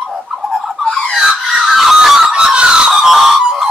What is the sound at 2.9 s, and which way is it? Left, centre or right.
Screaming, centre.